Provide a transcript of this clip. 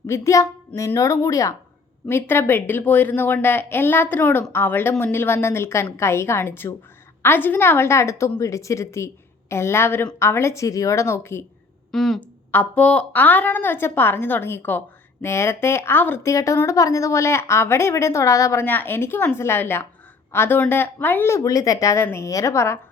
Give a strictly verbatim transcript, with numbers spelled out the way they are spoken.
വിദ്യ, നിന്നോടും കൂടിയാ. മിത്ര ബെഡിൽ പോയിരുന്നു കൊണ്ട് എല്ലാത്തിനോടും അവളുടെ മുന്നിൽ വന്ന് നിൽക്കാൻ കൈ കാണിച്ചു. അജുവിനെ അവളുടെ അടുത്തും പിടിച്ചിരുത്തി. എല്ലാവരും അവളെ ചിരിയോടെ നോക്കി. ഉം, അപ്പോ ആരാണെന്ന് വെച്ചാൽ പറഞ്ഞു തുടങ്ങിക്കോ. നേരത്തെ ആ വൃത്തികെട്ടവനോട് പറഞ്ഞതുപോലെ അവിടെ ഇവിടെ തൊടാതെ പറഞ്ഞാൽ എനിക്ക് മനസ്സിലാവില്ല. അതുകൊണ്ട് വള്ളി പുള്ളി തെറ്റാതെ നേരെ പറ.